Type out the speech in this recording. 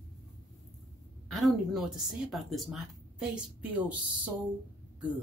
I don't even know what to say about this. My face feels so good.